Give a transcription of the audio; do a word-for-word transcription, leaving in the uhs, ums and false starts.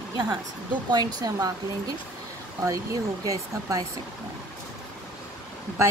यहाँ से दो पॉइंट से हम मार्क लेंगे और ये हो गया इसका बाइसेक्ट पॉइंट।